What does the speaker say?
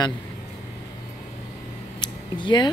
Yes.